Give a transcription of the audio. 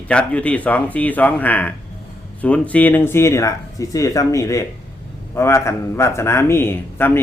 จัดอยู่ที่2425 0414นี่ล่ะสิซื้อซ้ำนี่เลข เพราะว่าคันวาสนามีซ้ำนี่